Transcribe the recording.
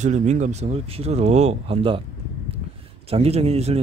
민감성을 필요로 한다. 장기적인 인슐린.